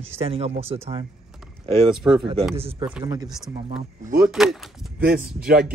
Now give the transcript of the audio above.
She's standing up most of the time. Hey, that's perfect then. This is perfect. I'm going to give this to my mom. Look at this gigantic.